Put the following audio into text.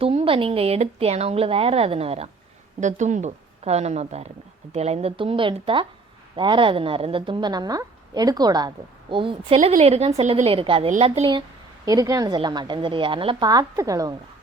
தும்பை நீங்கள் எடுத்தேன்னா உங்களுக்கு வேறு எதுன்னு வரும். இந்த தும்பு கவனமாக பாருங்கள், பத்தியெல்லாம். இந்த தும்பை எடுத்தால் வேறு எதுன்னு வரும். இந்த தும்பை நம்ம எடுக்கக்கூடாது. சிலதில் இருக்கான்னு சிலதில் இருக்காது, எல்லாத்துலேயும் இருக்கான்னு சொல்ல மாட்டேன், சரியா? அதனால் பார்த்து கழுவுங்க.